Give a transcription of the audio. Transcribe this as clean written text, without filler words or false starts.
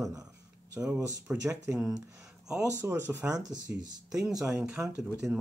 Enough. So I was projecting all sorts of fantasies, things I encountered within